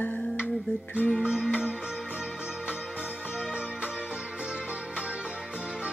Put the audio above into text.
Have a dream.